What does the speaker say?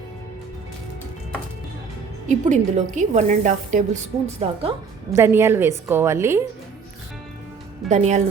ఇప్పుడు ఇందులోకి 1.5 table spoons దాకా ధనియాలు వేసుకోవాలి. ధనియాలను.